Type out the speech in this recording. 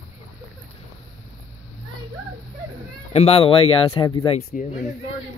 And by the way, guys, happy Thanksgiving.